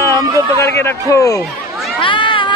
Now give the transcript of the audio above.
हमको पकड़ के रखो।